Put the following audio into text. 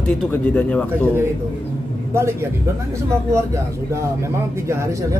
Itu kejadiannya waktu Kejadian itu. Balik ya, udah nangis sama keluarga. Sudah, memang 3 hari saya lihat.